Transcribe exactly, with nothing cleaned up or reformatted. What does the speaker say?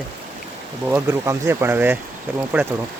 બહુ અઘરું કામ છે, પણ હવે કરવું પડે થોડું.